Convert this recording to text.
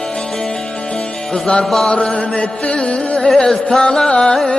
Qizlar bag'rim etdi talan.